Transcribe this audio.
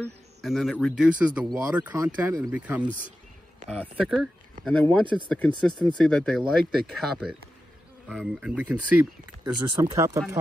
And then it reduces the water content and it becomes thicker. And then once it's the consistency that they like, they cap it. And we can see, is there some capped up top?